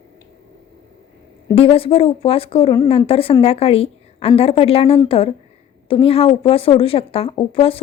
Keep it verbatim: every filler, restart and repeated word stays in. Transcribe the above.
दिवसभर उपवास करून नंतर संध्याकाळी अंधार पडल्यानंतर तुम्ही हा उपवास सोडू शकता. उपवास.